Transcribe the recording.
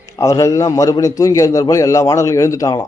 அவர்களெல்லாம் மறுபடியும் தூங்கி எழுந்தார் போல எல்லா வானர்களும் எழுந்துட்டாங்களாம்.